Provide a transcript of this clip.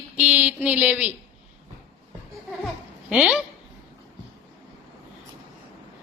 ઇતની લેવી હે?